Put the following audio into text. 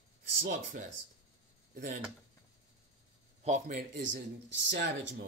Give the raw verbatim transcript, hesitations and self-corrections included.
Slugfest. Then Hawkman is in savage mode.